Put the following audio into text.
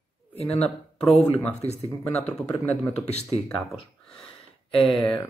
Είναι ένα πρόβλημα αυτή τη στιγμή που με έναν τρόπο πρέπει να αντιμετωπιστεί κάπως.